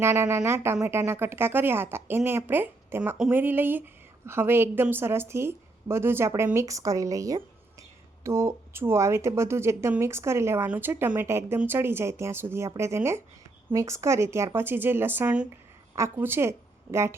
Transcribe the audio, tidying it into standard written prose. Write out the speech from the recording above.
નાના નાના ટમેટાના કટકા કર્યા હતા એને આપણે તેમાં ઉમેરી લઈએ. હવે એકદમ સરસથી બધું જ આપણે મિક્સ કરી લઈએ. તો જુઓ, આવી રીતે બધું જ એકદમ મિક્સ કરી લેવાનું છે. ટમેટાં એકદમ ચડી જાય ત્યાં સુધી આપણે તેને મિક્સ કરી, ત્યાર પછી જે લસણ આખું છે ગાંઠ.